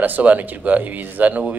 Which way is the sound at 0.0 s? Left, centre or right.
Right.